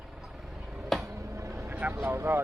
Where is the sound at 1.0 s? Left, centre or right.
Right.